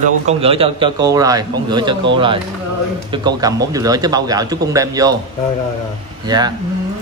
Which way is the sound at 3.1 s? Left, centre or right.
Centre.